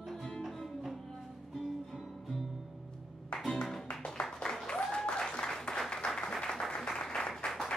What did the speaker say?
Enamorado.